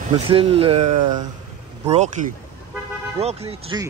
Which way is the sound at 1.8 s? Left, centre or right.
Centre.